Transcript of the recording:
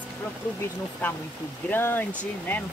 Para o vídeo não ficar muito grande, né? Não